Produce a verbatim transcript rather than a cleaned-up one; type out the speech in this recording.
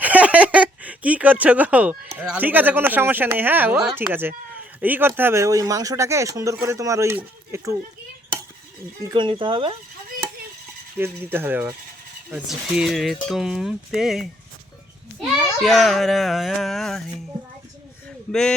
কি করছো গো? ঠিক আছে, কোনো সমস্যা নেই। হ্যাঁ, ও ঠিক আছে। এই করতে হবে, ওই মাংসটাকে সুন্দর করে তোমার ওই একটু ই করে নিতে হবে, কেটে দিতে হবে আবার। আজ ফির তুম পে প্যার আয়া হ্যায়।